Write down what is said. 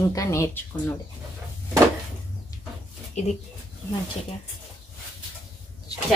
ఇంకా నేర్చుకున్నాడు. ఇది మంచిగా.